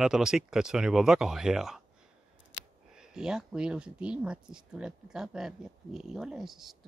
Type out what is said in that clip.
Nädalas ikka, et see on juba väga hea. Jah, kui ilusad ilmad, siis tuleb iga päev ja kui ei ole, siis.